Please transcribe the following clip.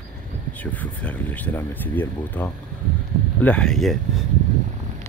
شوف شوف ثغلشت نعمل سيدي البوطه لا حياة.